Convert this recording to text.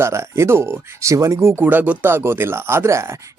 ಇದು ಶಿವನಿಗೂ ಕೂಡ ಗೊತ್ತಾಗೋದಿಲ್ಲ. ಆದ್ರೆ.